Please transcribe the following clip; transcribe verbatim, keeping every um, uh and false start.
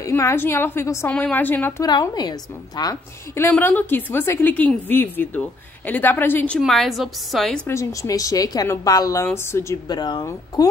Imagem, ela fica só uma imagem natural mesmo, tá? E lembrando que se você clica em vívido, ele dá pra gente mais opções pra gente mexer, que é no balanço de branco.